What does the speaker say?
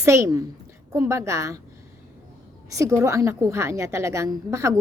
Same. Kumbaga, siguro ang nakuha niya talagang baka.